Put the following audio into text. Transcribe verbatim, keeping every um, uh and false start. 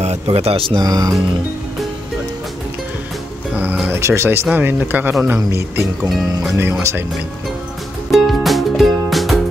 At pagkatapos ng uh, exercise namin, nagkakaroon ng meeting kung ano yung assignment mo.